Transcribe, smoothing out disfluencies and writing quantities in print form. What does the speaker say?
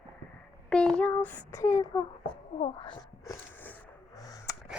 Beyaz telefon.